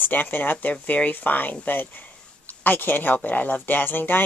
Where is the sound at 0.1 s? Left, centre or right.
Left.